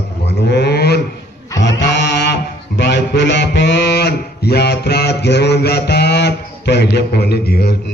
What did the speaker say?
म्हणून आता बायकोला पण यात्रात घेऊन जातात. पहिले कोणी.